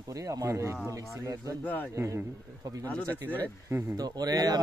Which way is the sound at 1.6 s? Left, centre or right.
Left.